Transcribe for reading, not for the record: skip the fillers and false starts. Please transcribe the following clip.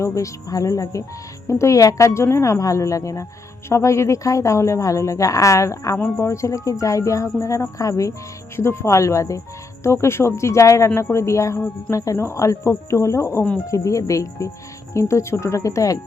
বেশ ভালো লাগে, কিন্তু ওই একার জন্যে না ভালো লাগে না। সবাই যদি খায় তাহলে ভালো লাগে। আর আমার বড় ছেলেকে যাই দেওয়া হোক না কেন খাবে, শুধু ফল বাদে। তো ওকে সবজি যাই রান্না করে দেওয়া হোক না কেন অল্প একটু হলেও ও মুখে দিয়ে দেখবে, কিন্তু ছোটোটাকে তো।